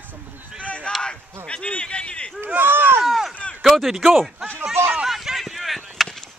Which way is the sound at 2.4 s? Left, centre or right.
Right.